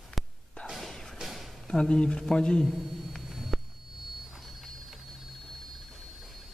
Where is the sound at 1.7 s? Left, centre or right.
Centre.